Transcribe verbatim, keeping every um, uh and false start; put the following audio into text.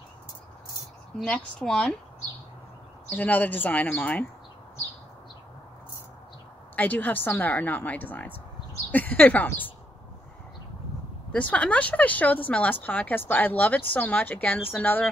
Next one is another design of mine. I do have some that are not my designs. I promise. This one, I'm not sure if I showed this in my last podcast, but I love it so much. Again, this is another